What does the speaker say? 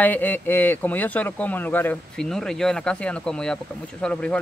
Como yo solo como en lugares finurres, yo en la casa ya no como ya porque mucho solo frijoles.